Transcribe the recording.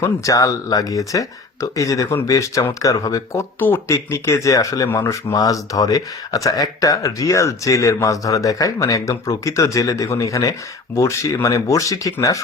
জাল লাগিয়েছে। তো এই যে দেখুন বেশ চমৎকার ভাবে কত টেকনিকে যে আসলে মানুষ মাছ ধরে। আচ্ছা, একটা রিয়াল জেলের মাছ ধরা দেখায়, মানে একদম প্রকৃত জেলে। দেখুন এখানে বড়শি, মানে বড়শি ঠিক না,